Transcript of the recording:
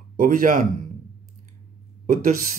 অভিযান। উত্তর।